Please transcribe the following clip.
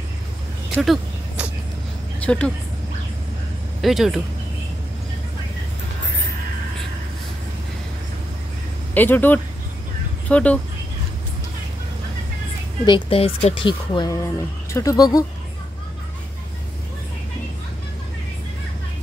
छोटू छोटू ए छोटू ए छोटू छोटू, देखता है इसका ठीक हुआ है या नहीं। छोटू बघू।